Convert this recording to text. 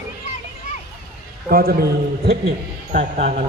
ก็จะมีเทคนิคแตกต่างกัน